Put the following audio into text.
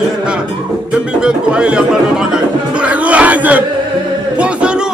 2023, lè a pral fè bagay. Tonnè kraze m! Poze nou!